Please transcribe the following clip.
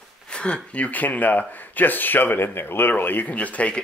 You can just shove it in there, literally. You can just take it.